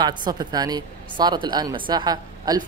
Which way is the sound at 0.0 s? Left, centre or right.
Centre.